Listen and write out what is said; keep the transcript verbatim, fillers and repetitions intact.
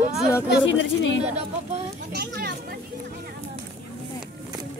Dari sini, dari sini. Ada apa-apa.